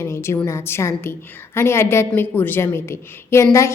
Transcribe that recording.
जीवनात शांती आणि आध्यात्मिक ऊर्जा मिळते. यंदा.